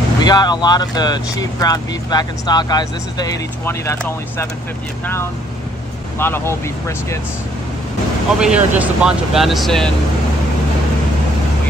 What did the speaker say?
We got a lot of the cheap ground beef back in stock, guys. This is the 80-20. That's only $7.50 a pound. A lot of whole beef briskets. Over here, just a bunch of venison. We